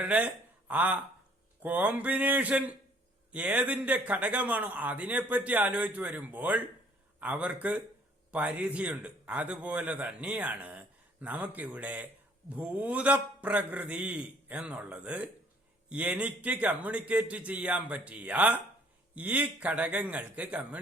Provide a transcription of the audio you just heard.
അവരുടെ ആ കോമ്പിനേഷൻ ഏതിന്റെ ഘടകമാണോ അതിനെപ്പറ്റി ആലോചിച്ച് വരുമ്പോൾ അവർക്ക് പരിധിയുണ്ട്. അതുപോലെ തന്നെയാണ് നമുക്കിവിടെ ഭൂതപ്രകൃതി എന്നുള്ളത് എനിക്ക് കമ്മ്യൂണിക്കേറ്റ് ചെയ്യാൻ പറ്റിയ ഈ ഘടകങ്ങൾക്ക്.